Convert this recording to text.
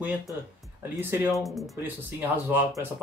Ali seria um preço assim razoável para essa.